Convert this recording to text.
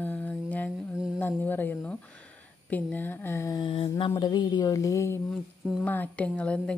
ഞാൻ നന്ദി പറയുന്നു. പിന്നെ നമ്മുടെ വീഡിയോയിൽ മാറ്റങ്ങൾ എന്തെങ്കിലും.